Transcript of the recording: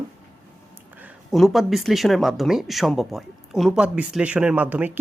অনুপাত বিশ্লেষণের মাধ্যমে সম্ভব হয়। অনুপাত বিশ্লেষণের মাধ্যমে।